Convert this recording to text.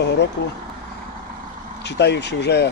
Року, читаючи вже